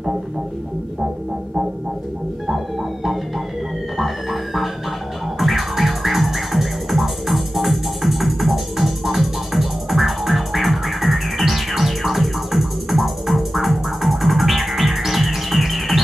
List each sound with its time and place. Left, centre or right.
2.4 s music: centre